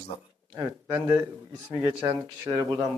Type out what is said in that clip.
Evet, ben de ismi geçen kişilere buradan